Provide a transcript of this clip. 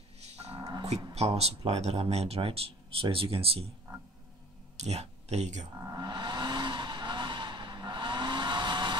Quick power supply that I made, right? So as you can see, yeah, there you go.